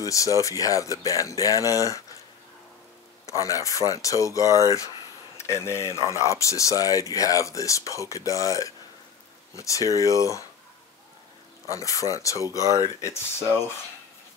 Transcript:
Itself, you have the bandana on that front toe guard, and then on the opposite side you have this polka dot material on the front toe guard itself.